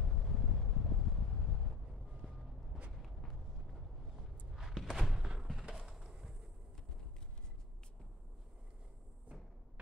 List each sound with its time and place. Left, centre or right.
0.0 s wind noise: centre
2.2 s vehicle: centre
4.6 s a sound: centre